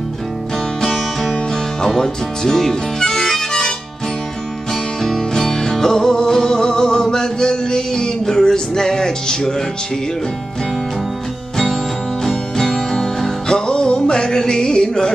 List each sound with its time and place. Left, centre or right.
0.8 s music: centre
5.0 s music: centre
11.5 s music: centre